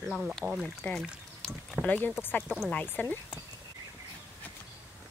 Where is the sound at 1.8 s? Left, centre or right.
Left.